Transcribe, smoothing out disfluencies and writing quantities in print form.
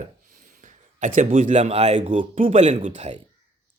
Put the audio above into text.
আচ্ছা বুঝলাম, I go, two পেলেন কোথায়?